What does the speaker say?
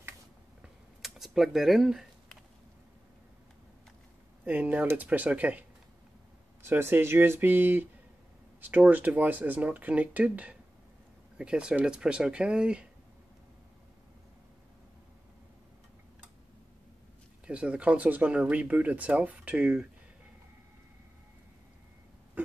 Let's plug that in, and now let's press OK. So it says USB storage device is not connected. Okay, so let's press OK. Okay, so the console is going to reboot itself to